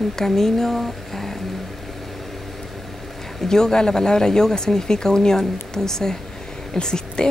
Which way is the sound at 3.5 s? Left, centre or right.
Left.